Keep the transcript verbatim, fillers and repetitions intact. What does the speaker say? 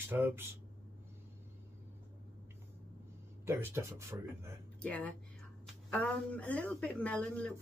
Herbs. There is definite fruit in there. Yeah. Um, a little bit melon, a little